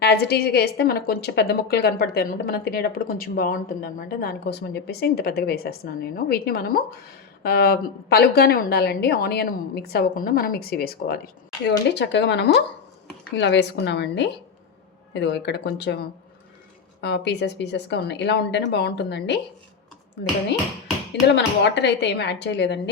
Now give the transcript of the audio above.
As it ఈజ్గా వేస్తే మనకు కొంచెం పెద్ద ముక్కలు కనపడతాయి అనమాట. మనం తినేటప్పుడు కొంచెం బాగుంటుంది అనమాట. దానికోసం అని చెప్పేసి ఇంత పెద్దగా వేసేస్తున్నాను నేను. వీటిని మనము పలుగ్గానే ఉండాలండి, ఆనియన్ మిక్స్ అవ్వకుండా మనం మిక్సీ వేసుకోవాలి. ఇదిగోండి చక్కగా మనము ఇలా వేసుకున్నామండి. ఇదిగో ఇక్కడ కొంచెం పీసెస్ పీసెస్గా ఉన్నాయి. ఇలా ఉంటేనే బాగుంటుందండి. అందుకని ఇందులో మనం వాటర్ అయితే ఏమి యాడ్ చేయలేదండి.